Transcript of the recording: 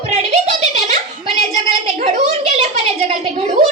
रडवीत होते त्यांना, पण या जगाला ते घडवून गेले, पण या जगाला ते घडवून.